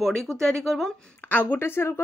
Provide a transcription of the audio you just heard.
ବଡିକୁ ତିଆରି କରବ, ଆଉ ଗୋଟେ ସର୍କଲ।